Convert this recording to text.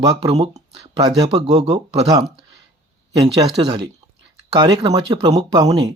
विभाग प्रमुख प्राध्यापक ग. ग. प्रधान यांच्या हस्ते झाले. कार्यक्रमाचे प्रमुख पाहुणे.